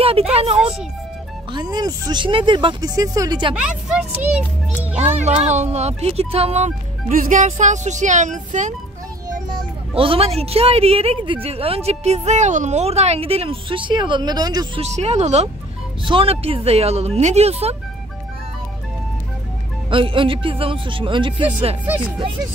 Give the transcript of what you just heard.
Ya bir tane o. Sushi istiyorum. Annem sushi nedir? Bak bir şey söyleyeceğim. Ben sushi istiyorum. Allah Allah. Peki tamam. Rüzgar sen sushi yer misin? Hayır, ben O zaman iki ayrı yere gideceğiz. Önce pizzayı alalım. Oradan gidelim sushi alalım. Ya da önce sushi alalım. Sonra pizzayı alalım. Ne diyorsun? Önce pizza mı sushi mi? Önce pizza. Sushi, Pizza. Sushi.